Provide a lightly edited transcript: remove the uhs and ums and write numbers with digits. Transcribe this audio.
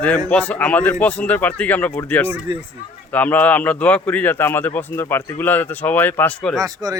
আমাদের পছন্দের প্রার্থীকে আমরা ভোট দিয়ে আসছি। তো আমরা দোয়া করি যাতে আমাদের পছন্দের প্রার্থীগুলো যাতে সবাই পাশ করে। পাশ করে।